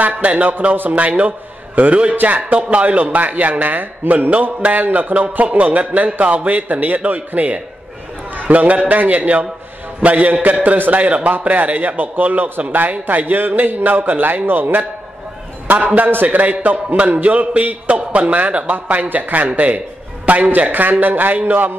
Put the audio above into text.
ត្វដែលនៅក្នុងសំណាញ់នោះរួចចាកទុក្ខដោយលំបាកយ៉ាងណា មនុស្សដែលនៅក្នុងភពងងឹតហ្នឹងក៏វេទនាដូចគ្នា។ ងងឹតណាស់ញាតិញោម។ បើយើងគិតទ្រឹស្ដីរបស់ព្រះអរិយបុគ្គលលោកសំដែងថា យើងនេះនៅកន្លែងងងឹត អត់ដឹងសេចក្តីទុក្ខ មិនយល់ពីទុក្ខប៉ុន្មានរបស់បញ្ចក្ខន្ធទេ។ បញ្ចក្ខន្ធនឹងឯងនាំ